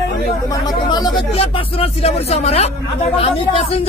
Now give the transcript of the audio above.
তোমার লগে কি পার্সোনাল সিরা পড়ছে আমার? আমি প্যাসেঞ্জার।